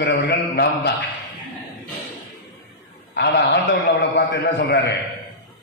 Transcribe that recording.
நாம் தான். ஆனா ஆண்டவர் நம்மளை பார்த்து என்ன சொல்றாரு?